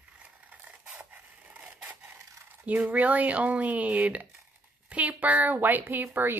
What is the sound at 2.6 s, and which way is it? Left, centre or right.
A woman's voice, right.